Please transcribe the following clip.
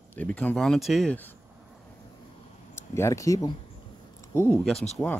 They become volunteers. You got to keep them. Ooh, we got some squash.